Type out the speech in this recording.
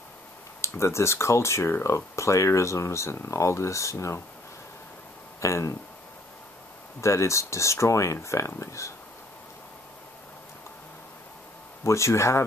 That this culture of playerisms and all this, you know, and that it's destroying families. What you have